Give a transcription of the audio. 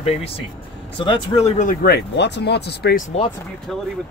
Baby seat. So that's really, really great. Lots and lots of space, lots of utility with